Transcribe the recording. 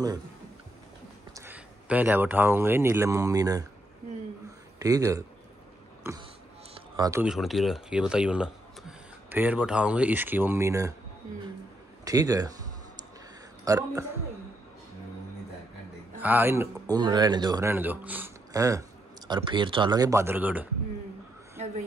पहले बैठाओगे नीलम मम्मी ने, ठीक है? हाँ, तू भी सुनती रह, ये बताइए वरना। फिर बैठाओगे इसकी मम्मी ने, ठीक है? और हाँ, उन रहने दो, रहने दो, हैं। और फिर चलेंगे बहादुरगढ़।